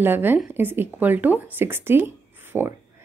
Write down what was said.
11 is equal to 64.